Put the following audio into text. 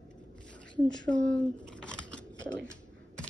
Nice and strong. Kelly.